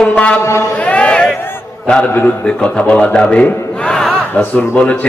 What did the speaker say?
মুসলমান, তার বিরুদ্ধে কথা বলা যাবে? রাসূল বলেছেন।